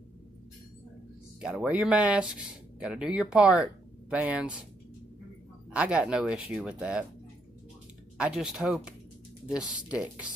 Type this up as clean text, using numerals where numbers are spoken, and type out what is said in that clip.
Gotta wear your masks. Gotta do your part, fans. I got no issue with that. I just hope this sticks.